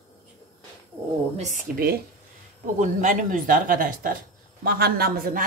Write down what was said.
Oo, mis gibi. Bugün menümüzde arkadaşlar makarnamızın.